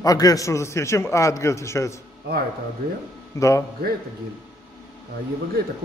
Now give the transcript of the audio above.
А Г что за серия? Чем А от Г отличается? А это АГМ, Да. Г это гель. А ЕВГ это.